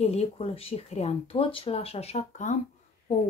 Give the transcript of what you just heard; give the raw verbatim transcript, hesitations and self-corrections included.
Peliculă și hrean tot și lași așa cam o